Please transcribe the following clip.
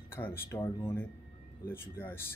Kind of started on it. I'll let you guys